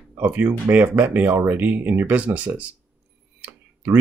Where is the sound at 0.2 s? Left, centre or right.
Centre.